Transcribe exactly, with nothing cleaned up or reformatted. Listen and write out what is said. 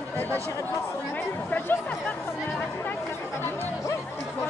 Eh ben, j'irai te voir sur YouTube. T'as juste à faire comme hashtag. Ouais.